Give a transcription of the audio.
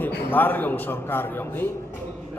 Kular yong sorkar yong i.